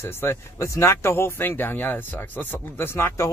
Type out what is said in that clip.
Let's knock the whole thing down. Yeah, that sucks. Let's knock the whole